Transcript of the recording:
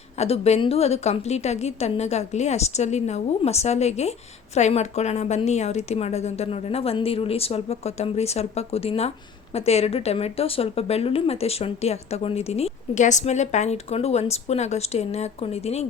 ಅದು ಬೆಂದು ಅದು ಕಂಪ್ಲೀಟಾಗಿ ತಣ್ಣಗಾಗಲಿ. ಅಷ್ಟರಲ್ಲಿ ನಾವು ಮಸಾಲೆಗೆ ಫ್ರೈ ಮಾಡ್ಕೊಳ್ಳೋಣ. ಬನ್ನಿ, ಯಾವ ರೀತಿ ಮಾಡೋದು ಅಂತ ನೋಡೋಣ. ಒಂದು ಈರುಳ್ಳಿ, ಸ್ವಲ್ಪ ಕೊತ್ತಂಬರಿ, ಸ್ವಲ್ಪ ಪುದೀನ ಮತ್ತು 2 ಟೊಮೆಟೊ, ಸ್ವಲ್ಪ ಬೆಳ್ಳುಳ್ಳಿ ಮತ್ತು ಶುಂಠಿ ಹಾಕಿ ತಗೊಂಡಿದ್ದೀನಿ. ಗ್ಯಾಸ್ ಮೇಲೆ ಪ್ಯಾನ್ ಇಟ್ಕೊಂಡು 1 ಸ್ಪೂನ್ ಆಗೋಷ್ಟು ಎಣ್ಣೆ ಹಾಕ್ಕೊಂಡಿದ್ದೀನಿ.